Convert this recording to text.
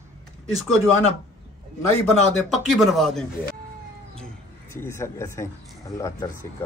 इसको जो है ना नई बना दें, पक्की बनवा दें। जी। थी सघे साईं, अल्लाह तरसी।